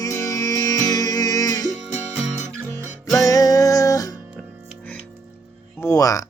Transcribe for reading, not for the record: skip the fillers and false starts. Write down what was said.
แปล มั่ว